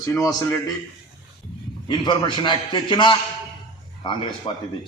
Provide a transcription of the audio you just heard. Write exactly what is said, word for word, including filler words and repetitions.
Srinivasulu Reddy. Information act తెచ్చినా Congress party తెచ్చింది.